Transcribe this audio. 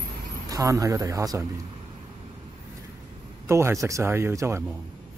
攤喺個地下上邊，都係食晒要周圍望。